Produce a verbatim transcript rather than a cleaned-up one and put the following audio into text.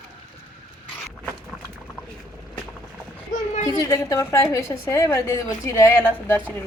খিচুড়িটা কিন্তু আমার প্রায় হয়ে এসেছে। এবার দিয়ে দেবো জিরা, এলাচ, দারচিনি।